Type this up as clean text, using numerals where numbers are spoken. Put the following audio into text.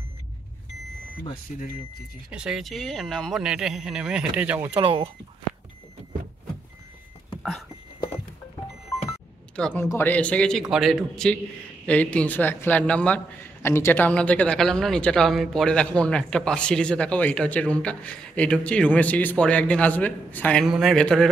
बस इधर ही रोक दीजिए। এসে গেছি, নামবো, নেটে নেমে হেঁটে যাবো, চলো। তো এখন ঘরে এসে গেছি, ঘরে ঢুকছি। এই 301 ফ্ল্যাট নাম্বার। আর নিচেটা আপনাদেরকে দেখালাম না, নিচেটা আমি পরে দেখাবো, অন্য একটা পাস সিরিজে দেখাবো। এইটা হচ্ছে রুমটা, এই ঢুকছি, রুমের সিরিজ পরে একদিন আসবে। সায়ন মনে হয় ভেতরে।